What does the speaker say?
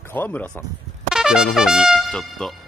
川村さん、こちらの方にちょっと。